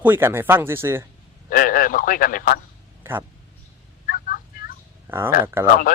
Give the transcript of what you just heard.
คุยกันให้ฟังซื่อ เออเออมาคุยกันให้ฟัง ๆครับเอาแล้วก็ ลองเบิ่ง